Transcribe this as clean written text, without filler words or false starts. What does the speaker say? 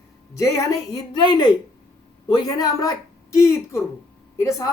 যেইখানে ঈদটাই নেই ওইখানে আমরা কি ঈদ করব? এটা।